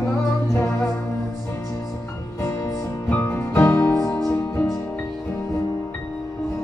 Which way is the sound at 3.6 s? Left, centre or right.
Left.